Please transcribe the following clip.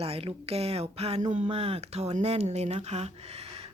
ลายลูกแก้ว ผ้านุ่มมาก ทอแน่นเลยนะคะ